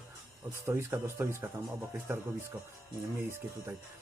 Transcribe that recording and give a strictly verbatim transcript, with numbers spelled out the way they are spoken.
Od stoiska do stoiska, tam obok jest targowisko miejskie tutaj.